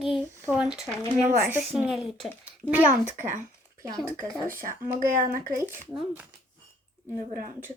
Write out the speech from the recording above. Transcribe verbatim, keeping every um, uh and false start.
Połączenie, No właśnie. więc to się nie liczy. Piątkę. Piątkę, Piątkę. Zosia. Mogę ja nakleić? No. Dobra, czekaj.